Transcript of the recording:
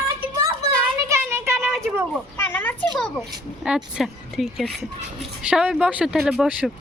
কানামাছি বাবু, কানামাছি বাবু। আচ্ছা ঠিক আছে, সবাই বসো তাহলে, বসো।